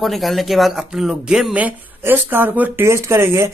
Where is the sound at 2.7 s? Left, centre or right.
Right.